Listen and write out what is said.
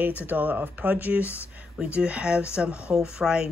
It's $1 off produce. We do have some whole frying.